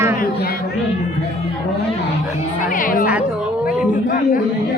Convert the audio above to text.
บูชากระเบื้องหนึ่งแผ่น100 บาท สาธุ สาธุ คุณแม่